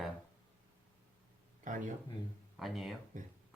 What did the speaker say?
아니요. 아니에요? 네.